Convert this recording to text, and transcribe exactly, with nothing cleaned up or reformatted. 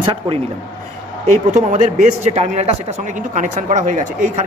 Insert করে নিলাম। এই প্রথম আমাদের বেস যে টার্মিনালটা সেটার সঙ্গে কিন্তু কানেকশান করা হয়ে গেছে। এই।